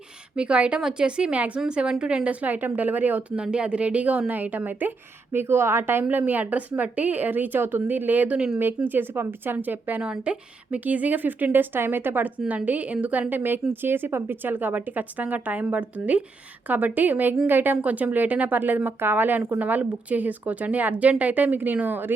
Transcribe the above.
మీకు ఐటమ్ వచ్చేసి maximum 7 to 10 డేస్లో ఐటమ్ డెలివరీ అవుతుందండి. అది రెడీగా ఉన్న ఐటమ్ అయితే మీకు ఆ టైంలో మీ అడ్రస్ని బట్టి రీచ్ అవుతుంది. లేదు, నేను మేకింగ్ చేసి పంపించాలని చెప్పాను అంటే మీకు ఈజీగా 15 డేస్ టైం అయితే పడుతుందండి. ఎందుకంటే మేకింగ్ చేసి పంపించాలి కాబట్టి ఖచ్చితంగా టైం పడుతుంది. కాబట్టి మేకింగ్ ఐటమ్ కొంచెం లేట్ అయినా పర్లేదు, మాకు కావాలి అనుకున్న వాళ్ళు బుక్ చేసేసుకోవచ్చు అండి. అర్జెంట్ అయితే మీకు నేను.